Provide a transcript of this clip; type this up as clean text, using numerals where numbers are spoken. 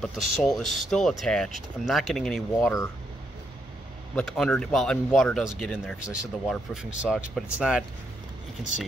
But the sole is still attached. I'm not getting any water, like under, well, I mean, water does get in there because I said the waterproofing sucks, but it's not, you can see.